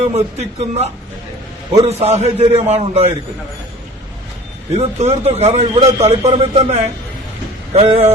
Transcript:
എത്തിക്കുന്ന ഒരു സാഹചര്യമാണ് ഉണ്ടായിരിക്കുന്നത്. ഇത് തീർത്തും, കാരണം ഇവിടെ തളിപ്പറമ്പിൽ തന്നെ.